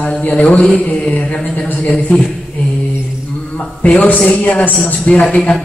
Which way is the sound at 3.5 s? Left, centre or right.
Left.